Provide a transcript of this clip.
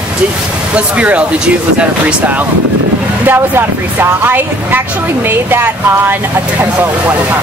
Let's be real, was that a freestyle? That was not a freestyle. I actually made that on a tempo one time.